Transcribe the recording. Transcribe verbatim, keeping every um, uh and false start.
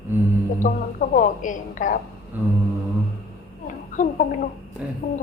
อืม แต่ตรงนั้นก็บอกเองครับ อ๋อ ลุกขึ้นก็ไม่รู้ เอ๊ะ มัน